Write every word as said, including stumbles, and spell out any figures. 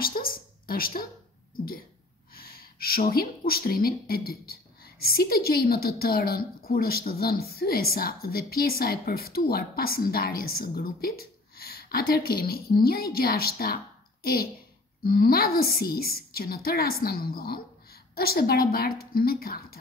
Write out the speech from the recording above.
Gjashtës është dy. Shohim ushtrimin e dytë. Si të gjejmë të tërën kur është dhënë thyesa dhe pjesa e përftuar pas ndarjes së grupit? Atëherë kemi një e gjashta e madhësisë, që në këtë rast na mungon, është e barabartë me katër.